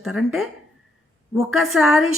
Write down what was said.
అంటే ఒకసారి.